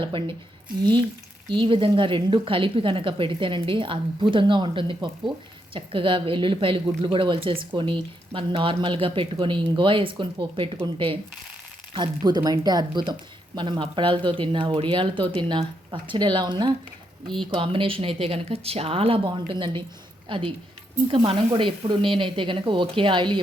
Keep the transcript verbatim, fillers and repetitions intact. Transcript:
కలపండి. ఈ ఈ విధంగా రెండు కలిపి కనుక పెడితేనండి అద్భుతంగా ఉంటుంది పప్పు. చక్కగా వెల్లుల్లిపాయలు గుడ్లు కూడా వలిచేసుకొని మనం నార్మల్గా పెట్టుకొని ఇంగువ వేసుకొని పోపు పెట్టుకుంటే అద్భుతం అంటే అద్భుతం. మనం అప్పడాలతో తిన్నా, వడియాలతో తిన్నా, పచ్చడి ఎలా ఉన్నా ఈ కాంబినేషన్ అయితే కనుక చాలా బాగుంటుందండి. అది ఇంకా మనం కూడా ఎప్పుడు నేనైతే కనుక ఒకే ఆయిల్.